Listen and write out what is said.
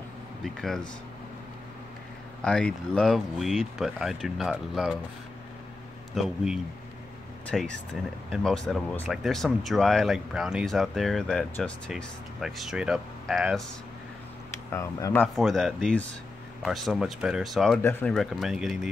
Because I love weed, but I do not love the weed taste in most edibles. Like, there's some dry like brownies out there that just taste like straight up ass. I'm not for that. These are so much better, so I would definitely recommend getting these.